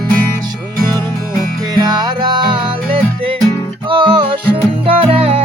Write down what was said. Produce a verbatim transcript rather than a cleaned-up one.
সুন্দর মুখের আড়ালেতে ও সুন্দর।